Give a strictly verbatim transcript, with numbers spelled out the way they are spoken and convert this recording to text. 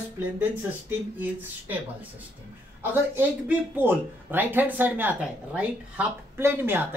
Plane, then system is stable system. अगर एक भी पोल right hand side में आता है, right half plane में आता है।